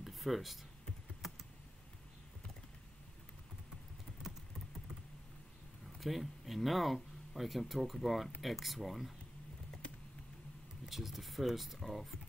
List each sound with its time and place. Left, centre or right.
0.0 s a sound: centre
5.9 s speech: centre
10.9 s speech: centre